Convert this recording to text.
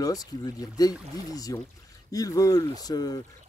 qui veut dire division. Ils veulent se